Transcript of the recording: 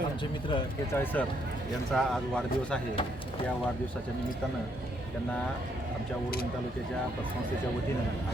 आमचे मित्र केचाळे सर यांचा आज वाढदिवस आहे. या वाढदिवसाच्या निमित्तानं त्यांना आमच्या वडवणी तालुक्याच्या पतसंस्थेच्या वतीनं.